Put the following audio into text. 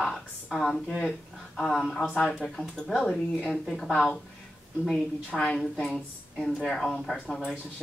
Box, get outside of their comfortability and think about maybe trying new things in their own personal relationship.